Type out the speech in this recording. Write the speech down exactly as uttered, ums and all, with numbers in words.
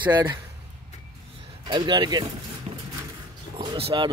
Said, I've got to get this out of